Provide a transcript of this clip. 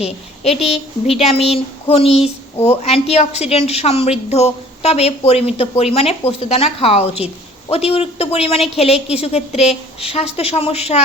এটি ভিটামিন, খনিজ ও অ্যান্টিঅক্সিডেন্ট সমৃদ্ধ, তবে পরিমিত পরিমাণে পোস্তদানা খাওয়া উচিত। অতিরিক্ত পরিমাণে খেলে কিছু ক্ষেত্রে স্বাস্থ্য সমস্যা।